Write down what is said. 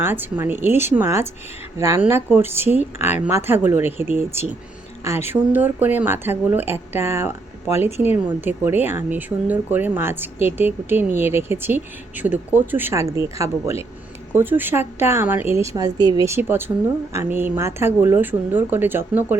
মাছ মানে ইলিশ মাছ রান্না করছি আর মাথাগুলো রেখে দিয়েছি। আর সুন্দর করে মাথাগুলো একটা পলিথিনের মধ্যে করে আমি সুন্দর করে মাছ কেটে কুটে নিয়ে রেখেছি, শুধু কচু শাক দিয়ে খাবো বলে। কচুর শাকটা আমার ইলিশ মাছ দিয়ে বেশি পছন্দ। আমি মাথাগুলো সুন্দর করে যত্ন করে।